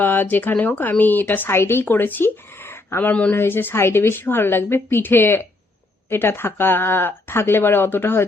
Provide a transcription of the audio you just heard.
যেখানে হোক, আমি এটা সাইডেই করেছি। আমার মনে হয়েছে সাইডে বেশি ভালো লাগবে, পিঠে এটা থাকলে পরে অতটা হয়তো।